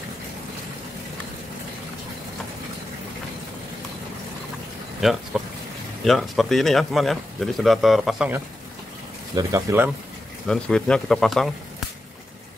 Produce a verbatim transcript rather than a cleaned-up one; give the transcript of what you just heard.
Ya, seperti, ya seperti ini ya teman ya. Jadi sudah terpasang ya. Sudah dikasih lem dan switchnya kita pasang.